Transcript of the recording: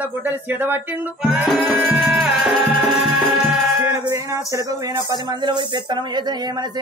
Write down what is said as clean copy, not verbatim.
గుడ్డలు సీత పట్టిండు. చేనుకు వేనా చిలకకు వేనా 10 మందిలో పోయి పెత్తనం ఏమని.